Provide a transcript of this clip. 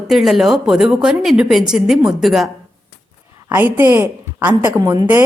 పొత్తిళ్లలో పొదువుకొని నిన్ను పెంచింది ముద్దుగా. అయితే అంతకు ముందే.